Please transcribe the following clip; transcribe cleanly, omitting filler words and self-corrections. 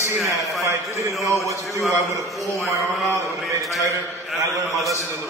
Seen that. If I didn't know what to do, I would have pulled my arm out and made it tighter, and I learned my lesson in the